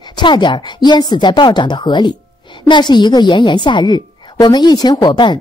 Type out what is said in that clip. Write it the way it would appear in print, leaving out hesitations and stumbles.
差点淹死在暴涨的河里。那是一个炎炎夏日，我们一群伙伴。